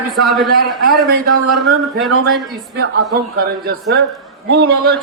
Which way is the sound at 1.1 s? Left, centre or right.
Right.